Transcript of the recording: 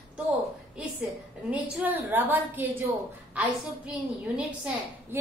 तो इस natural rubber के जो आइसोप्रीन यूनिट्स हैं ये